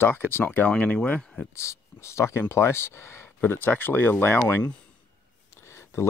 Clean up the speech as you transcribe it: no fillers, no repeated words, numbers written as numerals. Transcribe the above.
Stuck, it's not going anywhere, it's stuck in place, but it's actually allowing the